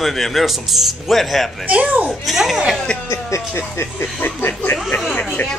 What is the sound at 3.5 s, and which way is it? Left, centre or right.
Speech, left.